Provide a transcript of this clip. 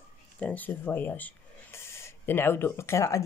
Dans ce voyage. نعاودو القراءة.